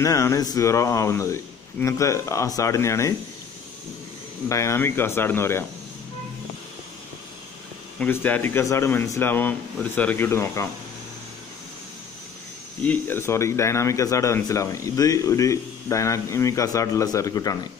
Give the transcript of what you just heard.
ആണ് സീറോ ആവുന്നത്. ഇങ്ങനത്തെ ഹസാർഡിനെയാണ് ഡൈനാമിക് ഹസാർഡ് എന്ന് പറയാം. നമുക്ക് സ്റ്റാറ്റിക് ഹസാർഡ് മനസ്സിലാവാൻ ഒരു സർക്യൂട്ട് നോക്കാം. Dynamic Hazard മനസ്സിലാവാം. ഇത് ഒരു ഡൈനാമിക് ഹസാർഡുള്ള സർക്യൂട്ടാണ്.